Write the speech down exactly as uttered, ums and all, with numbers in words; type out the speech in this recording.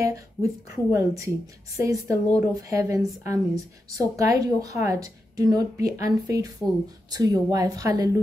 With cruelty, says the Lord of heaven's armies. So guide your heart, do not be unfaithful to your wife. Hallelujah.